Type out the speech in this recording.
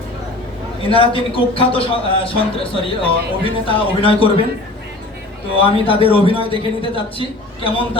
এনারা তিন কুখ্যাত অভিনেতা অভিনয় করবেন। তো আমি তাদের অভিনয় দেখে নিতে চাচ্ছি কেমন।